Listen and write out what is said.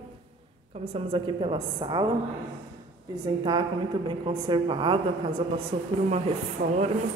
Começamos aqui pela sala. Piso em taco muito bem conservado, a casa passou por uma reforma.